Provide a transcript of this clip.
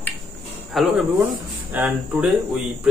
Hello everyone, and today we